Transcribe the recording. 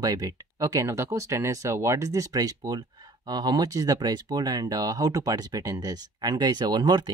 Bybit. Okay, now the question is, what is this prize pool? How much is the prize pool and how to participate in this? And guys, one more thing.